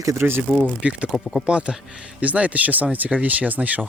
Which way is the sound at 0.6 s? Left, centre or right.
Right.